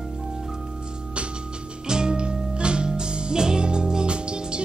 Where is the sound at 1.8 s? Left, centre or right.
Centre.